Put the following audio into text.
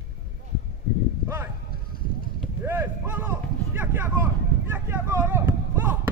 Vai! Ei, rolou! E aqui agora? E aqui agora? Ó! Ó!